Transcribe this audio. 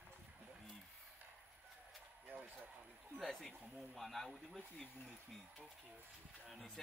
Leave. Yeah, we said. Be like say e comot one. I go dey wetin even make me. Okay, okay. I understand.